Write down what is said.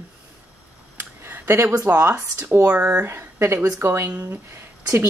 that it was lost or that it was going to be